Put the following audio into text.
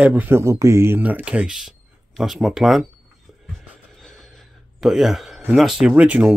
Everything will be in that case. That's my plan. But yeah, and that's the original